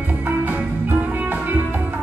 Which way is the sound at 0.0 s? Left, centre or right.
Right.